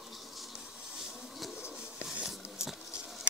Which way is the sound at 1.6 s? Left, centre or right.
Centre.